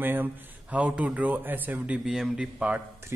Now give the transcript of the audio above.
में हम how to draw SFD BMD part 3।